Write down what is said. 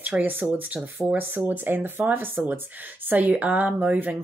Three of Swords to the Four of Swords and the Five of Swords. So you are moving